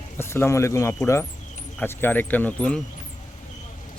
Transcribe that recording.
আসসালামু আলাইকুম আপুরা, আজকে আরেকটা নতুন।